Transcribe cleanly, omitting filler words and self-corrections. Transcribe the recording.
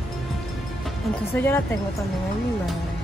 Entonces yo la tengo también a mi madre.